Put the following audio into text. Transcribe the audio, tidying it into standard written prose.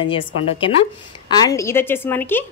చేసుకోండి, ఓకేనా. అండ్ ఇది వచ్చేసి మనకి